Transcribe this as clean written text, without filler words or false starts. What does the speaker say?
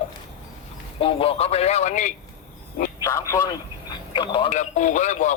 ปู่บอกเขาไปแล้ววันนี้ สามคนเจ้าของแล้วปู่ก็เลยบอก